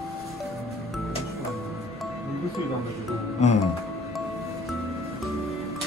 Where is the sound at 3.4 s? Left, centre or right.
Centre.